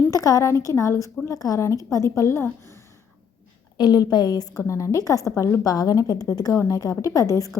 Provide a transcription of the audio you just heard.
ఇంత కారానికి 4 స్పూన్ల కారానికి 10 పళ్ళ ఎల్లుల్లిపాయ వేసుకున్నానండి. కాస్త పళ్ళు బాగానే పెద్ద పెద్దగా ఉన్నాయి కాబట్టి 10 వేసుకున్నాను.